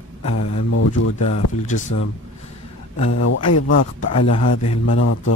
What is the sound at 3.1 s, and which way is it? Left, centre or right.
Speech, left.